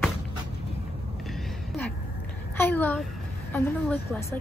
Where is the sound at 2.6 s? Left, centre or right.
Centre.